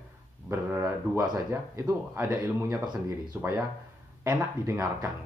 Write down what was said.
Berdua saja, itu ada ilmunya tersendiri supaya enak didengarkan.